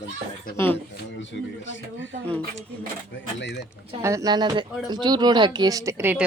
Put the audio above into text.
ಎಲ್ಲ ಇದೆ. ನಾನು ಅದೇ ಒಂಚೂರು ನೋಡಿ ಹಾಕಿ, ಎಷ್ಟೇ ರೇಟ್.